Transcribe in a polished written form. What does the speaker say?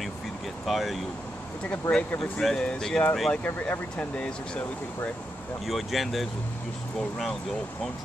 You feel get tired, you We take a break every few days. Rest, Take a break. Yeah, Like every 10 days or so, we take a break. Yep. Your agenda is to just go around the whole country.